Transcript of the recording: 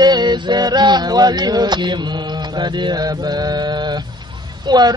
Sera walihukimu kadi aba.